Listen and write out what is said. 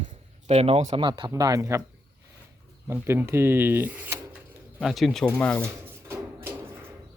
แต่น้องสามารถทำได้นะครับ มันเป็นที่ น่าชื่นชมมากเลย